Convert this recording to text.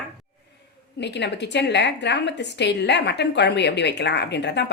இன்றைக்கி நம்ம கிச்சனில் கிராமத்து ஸ்டைலில் மட்டன் குழம்பு எப்படி வைக்கலாம் அப்படின்றதான்.